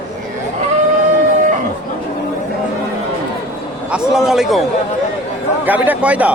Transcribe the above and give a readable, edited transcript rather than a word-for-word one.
আসসালামু আলাইকুম। গাভীটা কয় দাঁত?